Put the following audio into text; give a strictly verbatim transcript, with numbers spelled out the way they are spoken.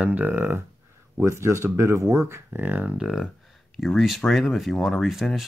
And uh, with just a bit of work, and uh, you respray them if you want to refinish.